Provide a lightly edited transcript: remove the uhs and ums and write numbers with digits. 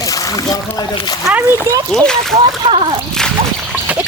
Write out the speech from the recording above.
আমি দেখছি না কোথাও।